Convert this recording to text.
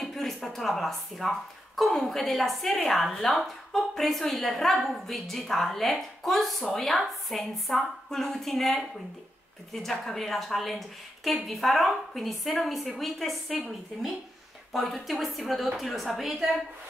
Di più rispetto alla plastica. Comunque della Cereal ho preso il ragù vegetale con soia senza glutine, quindi potete già capire la challenge che vi farò, quindi se non mi seguite, seguitemi. Poi tutti questi prodotti, lo sapete,